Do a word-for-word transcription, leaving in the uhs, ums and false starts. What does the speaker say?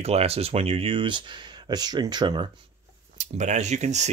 Glasses when you use a string trimmer. But as you can see,